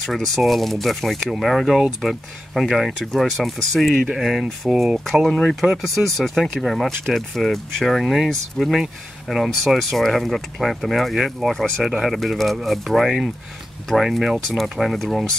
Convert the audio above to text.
Through the soil and will definitely kill marigolds, but I'm going to grow some for seed and for culinary purposes. So thank you very much, Deb, for sharing these with me, and I'm so sorry I haven't got to plant them out yet. Like I said, I had a bit of a brain melt and I planted the wrong